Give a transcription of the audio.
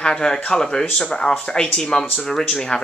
Had a colour boost after 18 months of originally having.